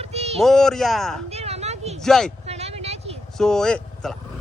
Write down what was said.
मोरया. जय. सोय. चला.